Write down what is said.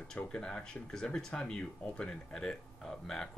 A token action, because every time you open and edit a macro